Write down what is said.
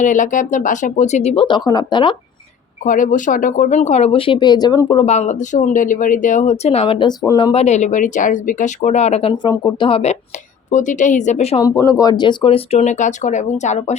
এলাকায় আপনার বাসায় পৌঁছে দিব। তখন আপনারা ঘরে বসে অর্ডার করবেন, ঘরে বসেই পেয়ে যাবেন। পুরো বাংলাদেশে হোম ডেলিভারি দেওয়া হচ্ছে। নাম, address, phone number, delivery charge বিকাশ করে অর্ডার কনফার্ম করতে হবে। প্রতিটা হিজাবে সম্পূর্ণ গর্জিয়াস করে স্টোনে কাজ করা এবং চারপাশে।